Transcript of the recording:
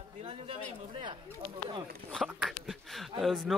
Fuck. There's no.